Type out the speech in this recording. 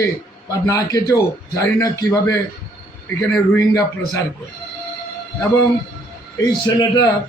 বা না কেটেও জানি না কীভাবে এখানে রোহিঙ্গা প্রচার করে। এবং এই ছেলেটা।